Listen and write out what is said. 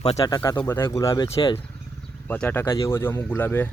50% તો બધા ગુલાબે છે જ, 50% જેવું હજુ અમુક ગુલાબે.